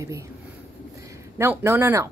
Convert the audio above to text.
Baby. No, no, no, no.